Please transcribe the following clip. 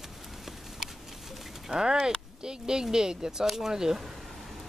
Alright, dig, dig, dig. That's all you want to do.